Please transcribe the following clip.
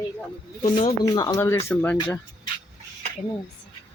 Bunu bununla alabilirsin bence. Emin misin?